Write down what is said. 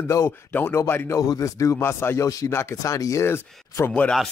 Though don't nobody know who this dude Masayoshi Nakatani is, from what I've